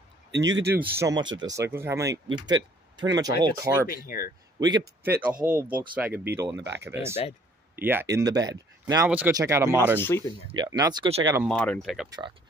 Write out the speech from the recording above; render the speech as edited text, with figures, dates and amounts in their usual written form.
And you could do so much of this. Like, look how many, we fit pretty much a whole car. In here. We could fit a whole Volkswagen Beetle in the back of this. In a bed. Yeah, in the bed. Now let's go check out a modern. Sleep in here. Yeah, now let's go check out a modern pickup truck.